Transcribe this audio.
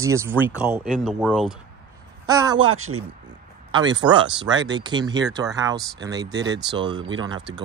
Easiest recall in the world. Well, actually, I mean, for us, right? They came here to our house and they did it so we don't have to go.